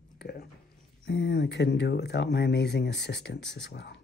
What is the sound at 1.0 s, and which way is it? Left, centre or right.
Speech, left.